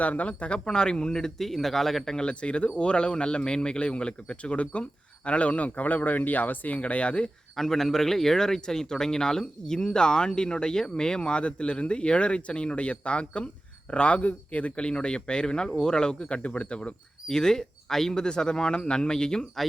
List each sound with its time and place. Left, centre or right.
0.0 s speech: left
1.1 s speech: centre
2.1 s speech: left
7.5 s speech: centre; by 16.9 s left
17.2 s speech: centre